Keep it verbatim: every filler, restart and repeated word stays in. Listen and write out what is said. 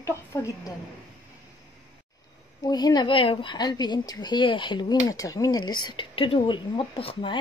تحفة جدا. وهنا بقى يا روح قلبي انت وهي يا حلوين يا ترمين اللي لسه بتبتدوا المطبخ معانا.